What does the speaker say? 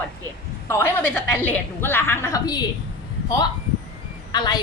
อนเก็บ ต่อให้มันเป็นสแตนเลสหนูก็ล้างนะคะพี่ เพราะ อะไร